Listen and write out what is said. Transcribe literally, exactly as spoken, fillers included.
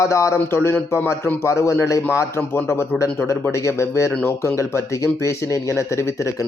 பொருளாதாரம், தொழில்நுட்பம் மற்றும் பருவநிலை மாற்றம் போன்றவற்றுடன் தொடர்புடைய வெவ்வேறு நோக்கங்கள் பற்றியும் பேசினேன் என தெரிவித்திருக்கின்றார்.